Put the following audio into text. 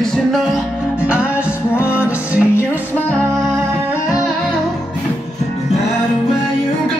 You know, I just wanna see you smile. No matter where you go.